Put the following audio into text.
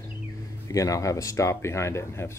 Again, I'll have a stop behind it and have